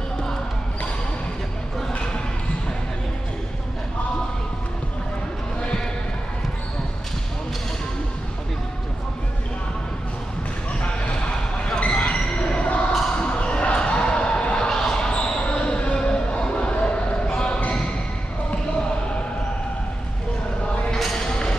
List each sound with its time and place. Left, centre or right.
11.5 s basketball bounce: left
14.7 s basketball bounce: centre
15.1 s basketball bounce: left
20.9 s a sound: centre